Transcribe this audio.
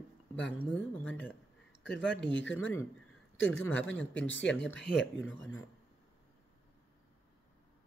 บางมื้อว่างั้นเถอะ คิดว่าดีขึ้น มันตื่นขึ้นมามันยังเป็นเสียงแหบๆ อยู่เนาะค่ะเนาะ